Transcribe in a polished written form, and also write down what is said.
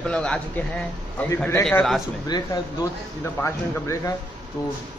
लोग आ चुके हैं अभी ब्रेक है, क्लास में। ब्रेक है, 2 सीधा 5 मिनट का ब्रेक है तो।